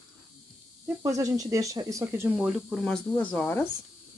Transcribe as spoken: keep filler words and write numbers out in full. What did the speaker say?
Depois a gente deixa isso aqui de molho por umas duas horas.